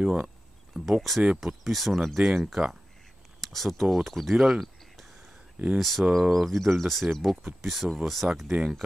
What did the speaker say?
Bog se je podpisal na DNK. So to odkodirali in so videli, da se je Bog podpisal v vsak DNK.